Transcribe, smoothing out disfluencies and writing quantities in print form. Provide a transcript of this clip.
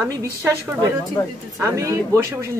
আমি বিশ্বাস করবেন, আমি বসে বসে।